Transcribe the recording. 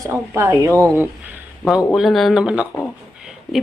Ang payong. Mauulan na naman ako. Hindi.